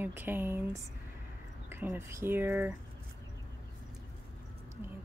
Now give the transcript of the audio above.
New canes kind of here. And